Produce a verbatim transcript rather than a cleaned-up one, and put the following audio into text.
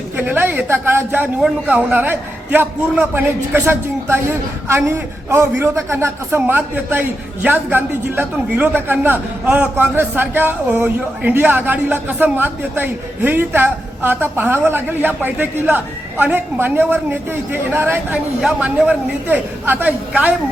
केलेला आहे. येत्या काळात ज्या निवडणुका होणार आहेत त्या पूर्णपणे कशा जिंकता येईल आणि अ, विरोधकांना कसं मात देता येईल, याच गांधी जिल्ह्यातून विरोधकांना अ, काँग्रेससारख्या अ, य- इंडिया आघाडीला कसं मात देता येईल हेही त्या आता पाहावं लागेल. या बैठकीला अनेक मान्यवर नेते इथे येणार आहेत आणि या मान्यवर नेते आता काय.